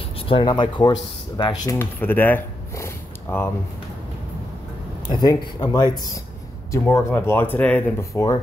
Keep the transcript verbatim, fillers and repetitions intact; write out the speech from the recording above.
Just planning out my course of action for the day. Um, I think I might do more work on my blog today than before.